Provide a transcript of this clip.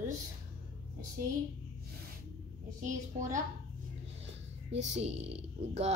You see it's poured up. You see, we got.